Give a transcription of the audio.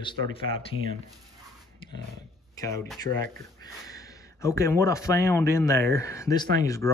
This 3510 Kioti tractor. Okay, and what I found in there, this thing is